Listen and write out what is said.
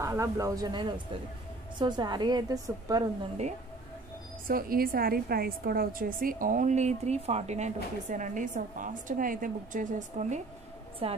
అలా బ్లౌజ్ అనేది వస్తుంది. సో శారీ అయితే సూపర్ ఉందండి. సో ఈ శారీ ప్రైస్ కూడా వచ్చేసి ఓన్లీ 349 రూపీసేనండి. సో ఫాస్ట్గా అయితే బుక్ చేసేసుకోండి. శారీ.